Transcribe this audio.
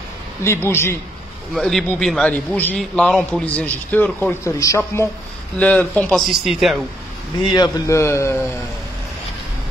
Les bougies، les bobines مع les bougies، la rampe، les injecteurs، collecteur échappement. ال pompe assistée تاعو هي بال.